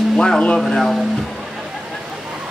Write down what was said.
Lyle Lovett album.